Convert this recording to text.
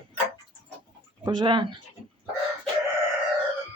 Божена.